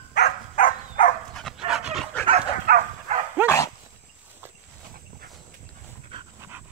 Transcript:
Run.